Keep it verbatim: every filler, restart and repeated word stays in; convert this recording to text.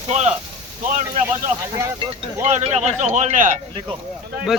સોળ સોળ રૂપિયા બસો સોળ રૂપિયા બસો સોળ ને.